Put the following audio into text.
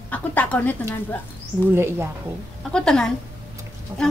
Aku takone tenan, Mbak. Goleki aku. Aku tenan.